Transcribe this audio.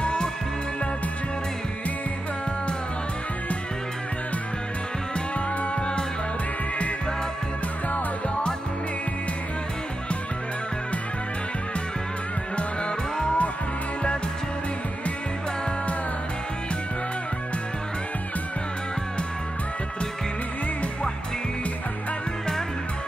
روحي لك غريبة، غريبة تبتعد عني، وأنا روحي لك غريبة، تتركني بوحدي أتألم.